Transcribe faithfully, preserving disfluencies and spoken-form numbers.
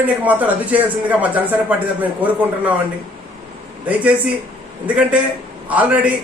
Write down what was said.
ఎన్నిక మాత్రం రద్దు చేయాల్సిందిగా మా జనసేన పార్టీ తరఫున మేము కోరుకుంటున్నామండి. దయచేసి, ఎందుకంటే ఆల్రెడీ.